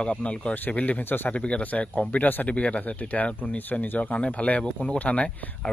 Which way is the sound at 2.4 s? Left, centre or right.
Left.